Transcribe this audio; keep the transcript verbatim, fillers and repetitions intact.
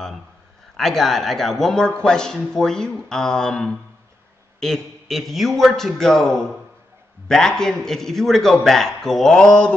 Um, I got I got one more question for you. Um, if if you were to go back in, if, if you were to go back, go all the